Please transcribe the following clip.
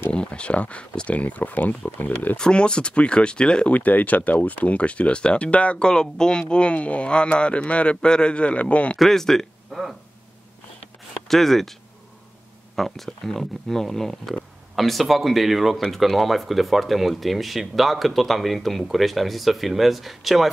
Bum, așa, ăsta e un microfon, după cum vedeți. Frumos îți pui căștile, uite aici te auzi tu în căștile astea. Și dai acolo, bum, bum, Ana are mere, perezele, bum. Cristi! Ce zici? Am înțeles, nu, nu, nu, că... Am zis să fac un daily vlog pentru că nu am mai făcut de foarte mult timp și dacă tot am venit în București, am zis să filmez ce mai